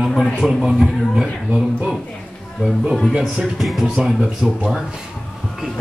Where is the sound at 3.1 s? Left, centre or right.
Centre.